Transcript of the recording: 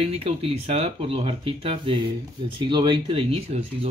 Técnica utilizada por los artistas del siglo XX, de inicio del siglo.